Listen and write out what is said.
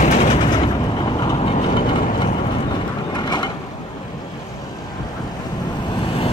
(no speech)